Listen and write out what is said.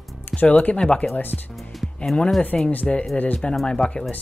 So I look at my bucket list, and one of the things that has been on my bucket list